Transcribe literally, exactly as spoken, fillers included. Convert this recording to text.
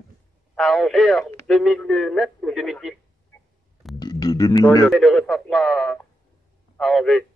À Angers en deux mille neuf ou deux mille dix. De, de deux mille neuf. Le recensement à Angers.